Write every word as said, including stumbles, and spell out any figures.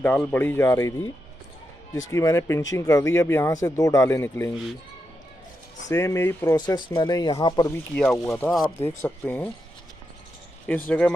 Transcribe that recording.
डाल बड़ी जा रही थी जिसकी मैंने पिंचिंग कर दी। अब यहाँ से दो डालें निकलेंगी। सेम यही प्रोसेस मैंने यहाँ पर भी किया हुआ था, आप देख सकते हैं। इस जगह।